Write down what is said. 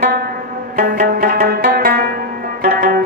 (no speech)